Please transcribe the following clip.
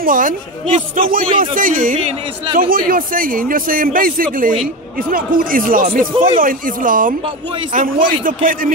Someone, so what you're saying, you're saying basically, it's not called Islam. It's following Islam. But what is the point? And what is the point of me?